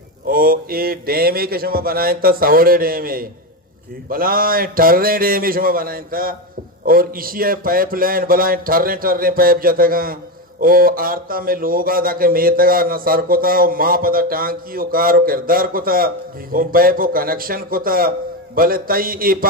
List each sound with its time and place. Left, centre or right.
0.3 s speech: right